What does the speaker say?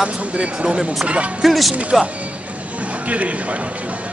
남성들의 부러움의 목소리가 들리십니까? 밖에 되게 많이 왔죠.